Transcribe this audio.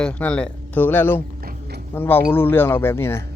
นั่นแหละ ถูกแล้วลุง มันเว้าบ่รู้เรื่องหรอกแบบนี้นะ